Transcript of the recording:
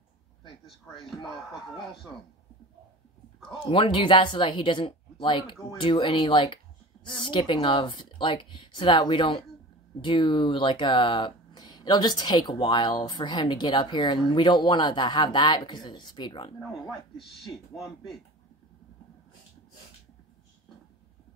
Think this crazy motherfucker wants something. We want to do that so that he doesn't, like, do any, like, skipping of, like, so that we don't do, like, a... It'll just take a while for him to get up here, and we don't want to have that because it's a speed run. Man, I don't like this shit one bit.